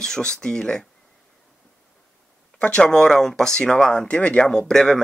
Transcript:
Il suo stile. Facciamo ora un passino avanti e vediamo brevemente.